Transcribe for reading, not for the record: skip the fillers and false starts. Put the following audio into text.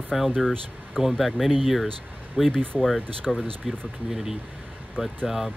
Founders going back many years, way before I discovered this beautiful community. But